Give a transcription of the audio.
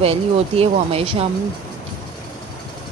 Value होती है वो हमेशा हम।